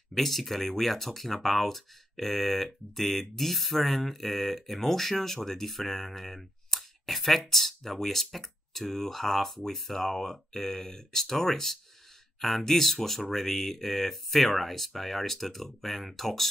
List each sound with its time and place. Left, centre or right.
0.1 s speech: centre